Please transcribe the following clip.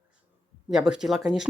Я би хотіла, звісно,